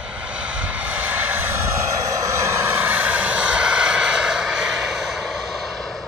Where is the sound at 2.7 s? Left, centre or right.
Right; by 5.7 s centre.